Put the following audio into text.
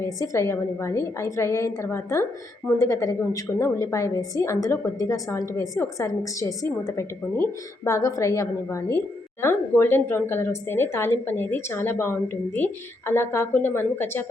వేసి ఫ్రై అవ్వనివ్వాలి. అవి ఫ్రై అయిన తర్వాత ముందుగా తరిగి ఉంచుకున్న ఉల్లిపాయ వేసి అందులో కొద్దిగా సాల్ట్ వేసి ఒకసారి మిక్స్ చేసి మూత పెట్టుకుని బాగా ఫ్రై అవ్వనివ్వాలి. Golden brown colour వస్తేనే తాలింపు అనేది చాలా బాగుంటుంది. అలా కాకుండా మనం కచ్చా.